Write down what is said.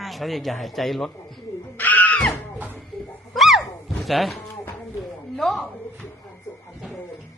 ใช้อย่าหายใจรถ ใช่ No.